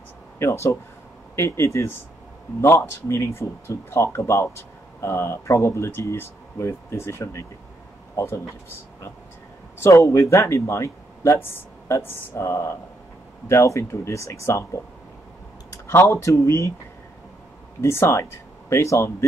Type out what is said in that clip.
You know, so it is not meaningful to talk about probabilities with decision making alternatives. So with that in mind, let's delve into this example. How do we decide based on